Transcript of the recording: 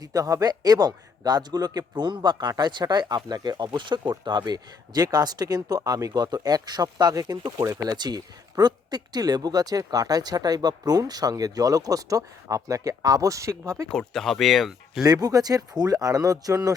দিতে হবে এবং গাছগুলোকে প্রুন বা কাটাই ছাঁটাই আপনাকে অবশ্যই করতে হবে। যে কাজটা কিন্তু আমি গত এক সপ্তাহ আগে কিন্তু করে ফেলেছি। প্রত্যেকটি লেবু গাছের কাটাই ছাঁটাই বা প্রুন সঙ্গে জলকষ্ট আপনাকে আবশ্যিকভাবে করতে হবে। লেবু গাছের ফুল আনানোর জন্য।